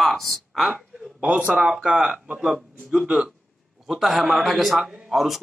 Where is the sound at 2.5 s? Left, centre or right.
Centre.